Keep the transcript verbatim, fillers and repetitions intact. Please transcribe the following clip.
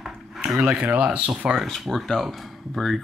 I really like it a lot. So far, it's worked out very